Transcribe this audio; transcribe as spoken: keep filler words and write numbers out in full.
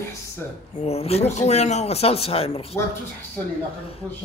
Ḥessan. Rexxu qa wayana Salzheim rexxu. Wa Ḥessan ina.